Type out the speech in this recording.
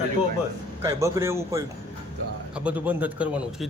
તો બસ કાંઈ બગડે એવું કોઈ, આ બધું બંધ જ કરવાનું છે.